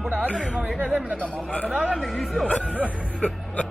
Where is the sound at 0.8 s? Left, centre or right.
Right.